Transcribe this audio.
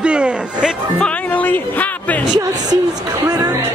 This! It finally happened! Jesse's Critter.